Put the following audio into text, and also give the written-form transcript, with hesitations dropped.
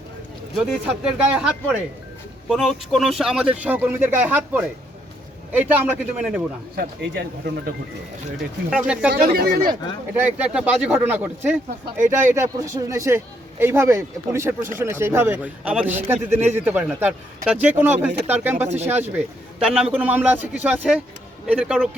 যদি ছাত্রের গায়ে হাত পড়ে, কোনো কোনো আমাদের সহকর্মীদের গায়ে হাত পড়ে, এইটা আমরা কিন্তু মেনে নেব না। স্যার, এই যে ঘটনাটা ঘটলো, আসলে এটা কি? এটা একটা বাজে ঘটনা ঘটেছে। এটা এটা প্রশাসন এসে এইভাবে, পুলিশের প্রশাসন এসে এইভাবে আমাদের শিক্ষার্থীদের নিয়ে যেতে পারে না। তার তার যে কোনো অফেন্সে তার ক্যাম্পাসে সে আসবে, তার নামে কোনো মামলা আছে, কিছু আছে, এদের কারো।